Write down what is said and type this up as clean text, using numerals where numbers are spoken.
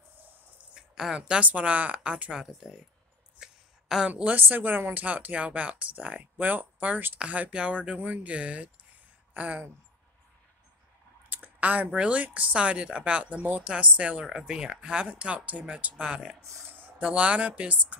That's what I try to do. Let's see what I want to talk to y'all about today. Well, first, I hope y'all are doing good. I'm really excited about the Multiseller event. I haven't talked too much about it. The lineup is